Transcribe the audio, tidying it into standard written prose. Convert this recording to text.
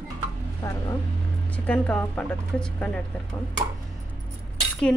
பாருங்கள், chicken kebab பண்ணுறதுக்கு chicken எடுத்துருக்கோம். ஸ்கின்.